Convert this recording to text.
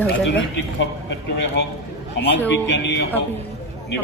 हो जाएगा। ৰাজনৈতিক ক্ষেত্ৰৰে হওক, সমাজ বিজ্ঞানীয়ে হওক। अभी।